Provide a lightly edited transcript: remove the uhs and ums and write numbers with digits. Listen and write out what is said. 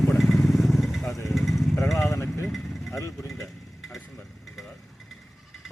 கூட அது பிரகலாதனுக்கு அருள் புரிந்த நரசிம்மர் என்பதால்.